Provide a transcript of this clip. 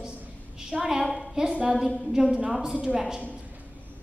He shot out, hissed loudly, and jumped in opposite directions.